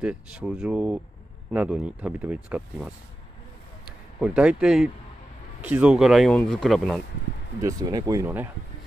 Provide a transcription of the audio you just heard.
て書状などにたびたび使っています。これ大体寄贈がライオンズクラブなんですよね、こういうのね。